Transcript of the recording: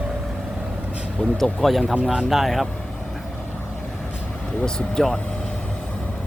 ฝนตกก็ยังทำงานได้ครับ ถือว่าสุดยอด